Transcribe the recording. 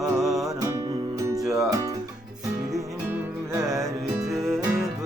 Ancak filmlerde.